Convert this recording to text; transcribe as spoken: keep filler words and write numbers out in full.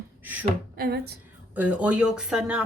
Şu. Evet. E, o yoksa ne?